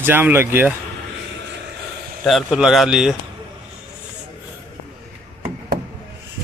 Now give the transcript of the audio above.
जाम लग गया, टायर तो लगा लिए।